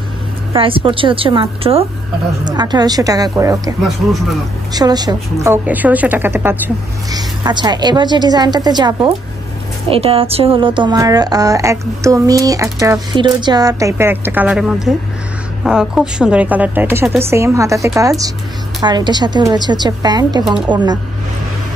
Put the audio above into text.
Price পড়ছে হচ্ছে মাত্র 1800 টাকা করে। ওকে, 1600 টাকা। 1600, ওকে, 1600 টাকাতে পাচ্ছ। আচ্ছা, এবার যে ডিজাইনটাতে যাব এটা আছে হলো তোমার একদমই একটা ফিরোজা টাইপের একটা কালারের মধ্যে, খুব সুন্দর এই কালারটা। এটার সাথে সেম হাতাতে কাজ, আর এটার সাথে রয়েছে হচ্ছে প্যান্ট এবং ওড়না।